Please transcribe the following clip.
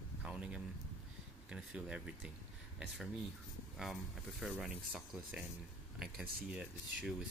Pounding them, you're gonna feel everything. As for me, I prefer running sockless, and I can see that this shoe is